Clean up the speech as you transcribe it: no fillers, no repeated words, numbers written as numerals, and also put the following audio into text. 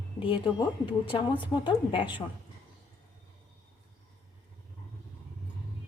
দিয়ে দেবো 2 চামচ মতন বেসন।